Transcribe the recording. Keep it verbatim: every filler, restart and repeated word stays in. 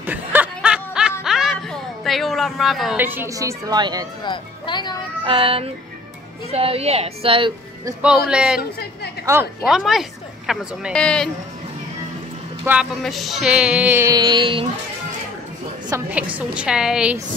They all unravel. She, she's delighted. Hang on. Um. So yeah. So there's bowling. Oh, why am I? Camera's on me. Grab a machine. Some pixel chase.